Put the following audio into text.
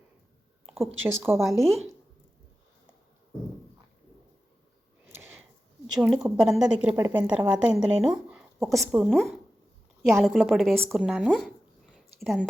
Cook చేసుకోవాలి. చూడండి, కొబ్బరి అంతా దగ్గర పడిపోయిన తర్వాత ఇందులో నేను ఒక స్పూను యాలకుల పొడి వేసుకున్నాను. ఇదంతా.